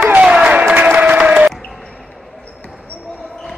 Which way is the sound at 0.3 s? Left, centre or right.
Right.